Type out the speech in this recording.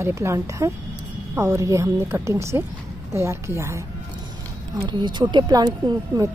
Plant है और ये हमने कटिंग से तैयार किया है। और ये छोटे प्लांट में।